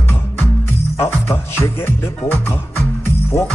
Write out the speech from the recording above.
After she get the poker. Poker.